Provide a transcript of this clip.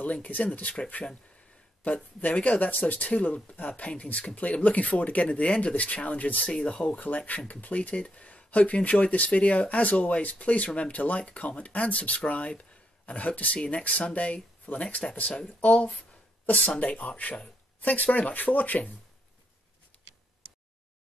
The link is in the description. But there we go, that's those two little paintings complete. I'm looking forward to getting to the end of this challenge and see the whole collection completed. Hope you enjoyed this video. As always, please remember to like, comment and subscribe. And I hope to see you next Sunday for the next episode of the Sunday Art Show. Thanks very much for watching.